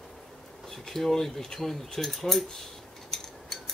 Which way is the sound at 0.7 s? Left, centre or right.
Centre.